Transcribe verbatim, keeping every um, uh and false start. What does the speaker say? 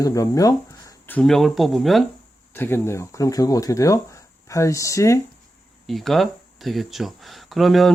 몇 명? 두 명을 뽑으면 되겠네요. 그럼 결국 어떻게 돼요? 팔 씨 이가 되겠죠. 그러면.